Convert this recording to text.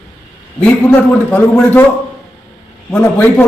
మీకున్నటువంటి పలుకుబడితో మన పై.